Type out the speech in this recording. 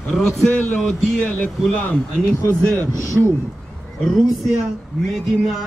רוצה להודיע לכולם, אני חוזר שוב, רוסיה מדינה.